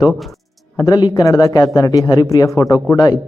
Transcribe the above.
ಅದರಲ್ಲಿ ಕನ್ನಡದ ಖ್ಯಾತ ನಟಿ ಹರಿಪ್ರಿಯ ಫೋಟೋ ಕೂಡ ಇತ್ತು.